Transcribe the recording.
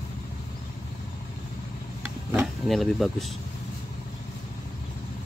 Nah, ini lebih bagus.